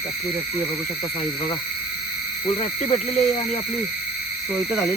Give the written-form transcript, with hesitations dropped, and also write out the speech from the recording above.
कसली रट्टी आहे बघू शकता, साईज बघा. फुल रट्टी भेटलेली आहे आणि आपली सोय तर झालेली.